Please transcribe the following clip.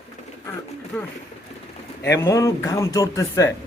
এমন ঘাম ঝরতেছে।